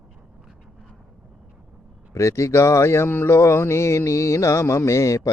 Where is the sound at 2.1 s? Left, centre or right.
Left.